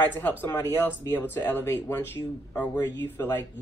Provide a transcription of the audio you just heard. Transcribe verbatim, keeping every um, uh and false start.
To help somebody else be able to elevate once you are where you feel like.